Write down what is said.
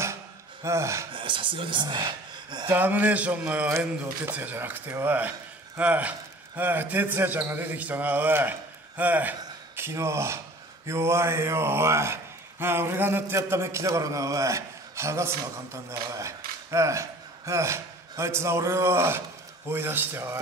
さすがですね。ダムネーションのよ、遠藤哲也じゃなくて、おい、哲也ちゃんが出てきたな、おい。昨日弱いよ、おい。俺が塗ってやったメッキだからな、おい。剥がすのは簡単だ、おい。あいつな、俺を追い出して、おい。